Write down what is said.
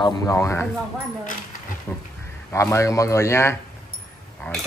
Thơm ngon hả? Ngon quá anh ơi. Rồi mời mọi người nha. Rồi.